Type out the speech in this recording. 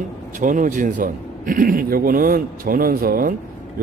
전후진선, 요거는 전원선.